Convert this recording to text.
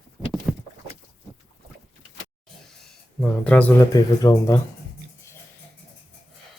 No, od razu lepiej wygląda.